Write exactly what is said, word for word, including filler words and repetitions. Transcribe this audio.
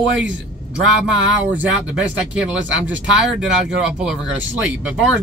Always drive my hours out the best I can unless I'm just tired, then I go, I'll pull over and go to sleep. But as far as